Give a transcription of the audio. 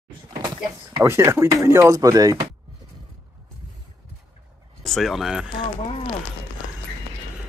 Yes. Are we doing yours, buddy? See it on air. Oh, wow.